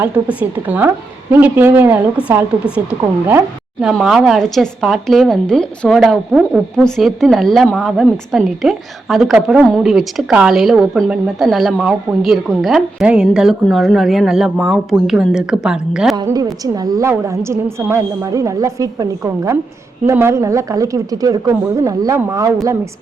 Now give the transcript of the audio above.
Salt உப்பு சேர்த்துக்கலாம். நீங்கள் தேவையான அளவுக்கு சால்ட் உப்பு சேர்த்துக்கோங்க. நான் மாவை அரைச்ச ஸ்பாட்லேயே வந்து சோடா உப்பும் உப்பும் சேர்த்து நல்லா மாவை மிக்ஸ் பண்ணிவிட்டு அதுக்கப்புறம் மூடி வச்சுட்டு காலையில் ஓப்பன் பண்ணி பார்த்தா நல்லா மாவு பொங்கி இருக்குங்க. எந்த அளவுக்கு நொர நொறையாக நல்லா மாவு பொங்கி வந்திருக்கு பாருங்கள். கரண்டி வச்சு நல்லா ஒரு 5 நிமிஷமாக இந்த மாதிரி நல்லா ஃபீட் பண்ணிக்கோங்க. இந்த மாதிரி நல்லா கலக்கி விட்டுட்டே இருக்கும்போது நல்லா மாவுலாம் மிக்ஸ்.